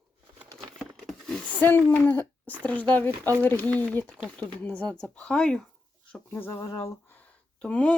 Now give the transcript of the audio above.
Син в мене страждав від алергії, тако туди назад запхаю, щоб не заважало. Тому